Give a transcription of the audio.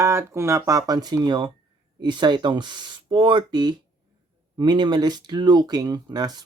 At kung napapansin nyo, isa itong sporty, minimalist looking na.